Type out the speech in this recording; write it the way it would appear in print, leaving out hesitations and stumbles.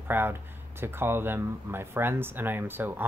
Proud to call them my friends, and I am so